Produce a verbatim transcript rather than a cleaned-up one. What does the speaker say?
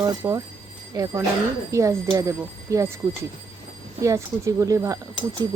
পর এখন আমি পেঁয়াজ দিয়ে দেব, পেঁয়াজ কুচি। পেঁয়াজ কুচিগুলি কুচি।